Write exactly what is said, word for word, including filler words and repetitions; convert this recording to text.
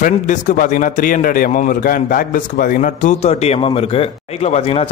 Front disk பார்த்தீங்கன்னா three hundred MM இருக்குது. And back disk பார்த்தீங்கன்னா டூ தேர்ட்டி எம்எம் இருக்குது. பைக்கில் பார்த்தீங்கன்னா.